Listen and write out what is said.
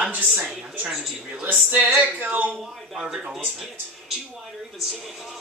I'm just saying, I'm trying to be realistic. Oh, Harvick almost wrecked.